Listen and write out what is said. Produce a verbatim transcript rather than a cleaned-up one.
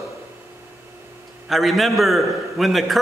I remember when the